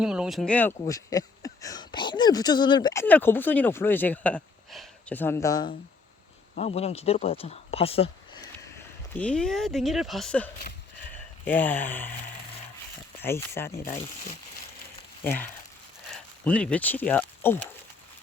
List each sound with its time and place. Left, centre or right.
0.0 s speech: centre
9.1 s speech: centre
13.1 s speech: centre
15.2 s speech: centre